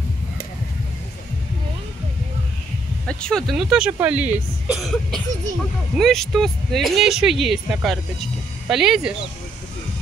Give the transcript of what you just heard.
А чё ты? Ну тоже полезь. Ну и что? У меня еще есть на карточке. Полезешь?